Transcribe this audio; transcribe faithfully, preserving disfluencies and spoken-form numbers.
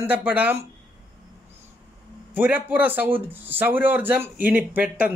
ബന്ധപ്പെടാം. പുരപ്പുറ സൗ സൗരോർജം ഇനി പെട്ടെന്ന്.